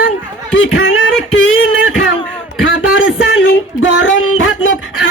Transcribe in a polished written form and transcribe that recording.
কি খাং আর কি না খাং, খাবার সানু গরম ভাত মোক।